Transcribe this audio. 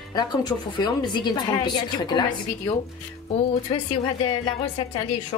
راكم تشوفوا فيهم زينتهم بال sucre glace. الفيديو وتواسيو هذا la recette تاع les choux.